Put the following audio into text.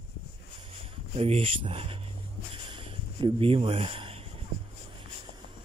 Вечно любимая.